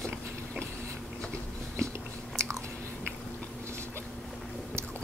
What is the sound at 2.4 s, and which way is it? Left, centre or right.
Biting, right.